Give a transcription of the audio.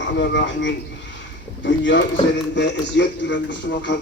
Erhamer Rahimin. Dünya üzerinde eziyet gören Müslüman.